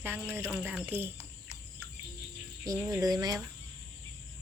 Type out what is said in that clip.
ล้างมือสองสามที กินอยู่เลยไหมวะ